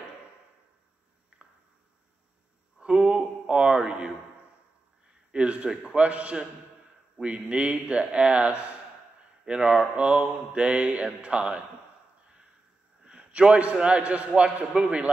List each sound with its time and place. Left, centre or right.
1.3 s a sound: right
2.8 s a sound: centre
5.3 s mantra: right
9.4 s speech: centre
9.9 s mantra: right
13.0 s a man's voice: right
14.7 s mantra: centre